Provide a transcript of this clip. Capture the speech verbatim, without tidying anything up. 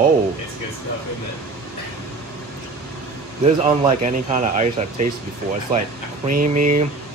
Oh. It's good stuff, isn't it? This is unlike any kind of ice I've tasted before. It's like creamy.